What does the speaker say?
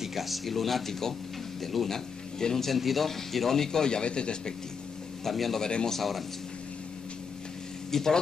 Y lunático, de luna, tiene un sentido irónico y a veces despectivo. También lo veremos ahora mismo. Y por